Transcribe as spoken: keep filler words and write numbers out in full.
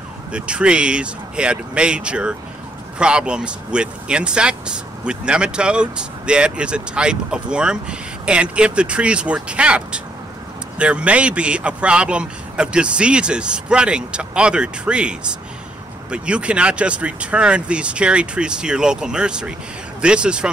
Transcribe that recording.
The trees had major problems with insects, with nematodes. That is a type of worm. And if the trees were kept, there may be a problem of diseases spreading to other trees. But you cannot just return these cherry trees to your local nursery. This is from